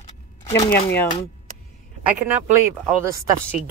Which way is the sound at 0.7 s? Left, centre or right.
Centre.